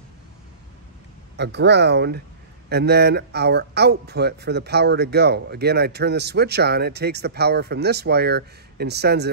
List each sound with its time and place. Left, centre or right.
1.3 s speech: right